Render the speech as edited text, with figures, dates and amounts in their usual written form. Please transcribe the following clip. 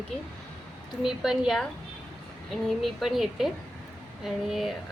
की तुम्ही पण या आणि मी पण येते आणि.